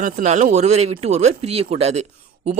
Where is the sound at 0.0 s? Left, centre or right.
Right.